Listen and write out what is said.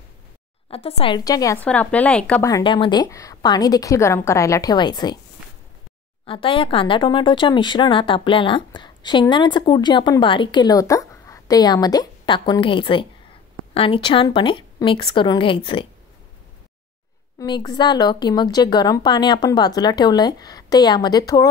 आता साईडच्या गॅसवर आपल्याला एका भांड्यामध्ये पाणी देखील गरम करायला ठेवायचं आहे. आता या कांदा टोमॅटोच्या मिश्रणात आपल्याला शेंगदाण्याचं कूट जे आपण बारीक केलं होतं ते यामध्ये टाकून घ्यायचं आहे आणि छानपणे मिक्स करून घ्यायचं आहे. मिक्स झालं की मग जे गरम पाणी आपण बाजूला ठेवलं आहे ते यामध्ये थोडं